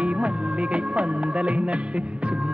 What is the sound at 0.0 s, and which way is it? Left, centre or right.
Music, right.